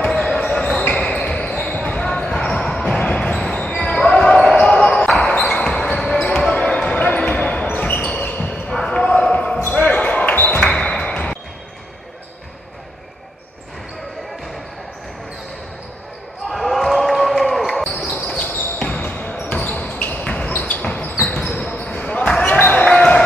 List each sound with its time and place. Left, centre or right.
0.1 s basketball bounce: left
2.0 s basketball bounce: centre
3.0 s basketball bounce: left
8.7 s basketball bounce: centre
16.4 s a sound: centre
18.4 s basketball bounce: left
22.6 s basketball bounce: left